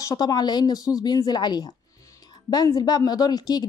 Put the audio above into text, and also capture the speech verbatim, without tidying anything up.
طبعا لأن الصوص بينزل عليها. بنزل بقى بمقدار الكيك.